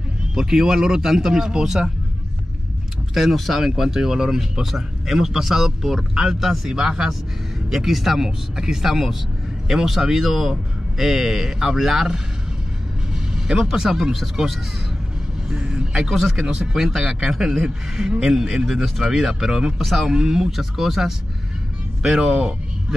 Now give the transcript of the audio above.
Porque yo valoro tanto a mi esposa. Ustedes no saben cuánto yo valoro a mi esposa. Hemos pasado por altas y bajas y aquí estamos, aquí estamos. Hemos sabido hablar. Hemos pasado por muchas cosas. Hay cosas que no se cuentan acá en de nuestra vida, pero hemos pasado muchas cosas. Pero